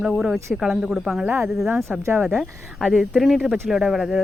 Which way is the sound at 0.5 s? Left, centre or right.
Centre.